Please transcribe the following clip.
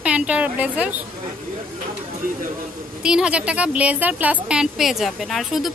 Pant আর blazer 3000 টাকা, blazer plus pant পেয়ে যাবেন। আর শুধু